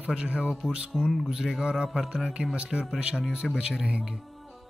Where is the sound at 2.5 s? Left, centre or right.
Right.